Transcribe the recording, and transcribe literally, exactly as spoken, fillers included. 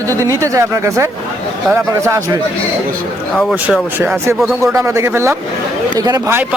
যদি নিতে চায় আপনার কাছে, তাহলে আপনার কাছে আসবে। অবশ্যই অবশ্যই। আজকের প্রথম গরুটা আমরা দেখে ফেললাম। এখানে ভাই।